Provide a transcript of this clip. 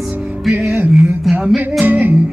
Despiértame.